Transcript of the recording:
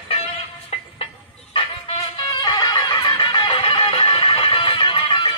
(no speech)